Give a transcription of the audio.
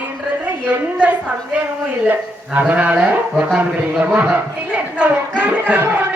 அப்படின்றதுல எந்த சந்தேகமும் இல்ல. அதனால உட்காந்துக்கிறீங்களாமா? இல்ல, நான் உட்காந்துட்டாலும்.